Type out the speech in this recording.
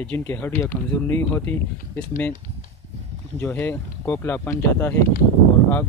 जिनके हड्डियाँ कमज़ोर नहीं होती, इसमें जो है खोखलापन जाता है और आप।